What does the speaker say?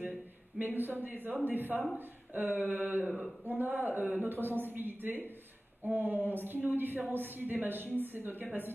Mais nous sommes des hommes, des femmes, on a notre sensibilité. Ce qui nous différencie des machines, c'est notre capacité.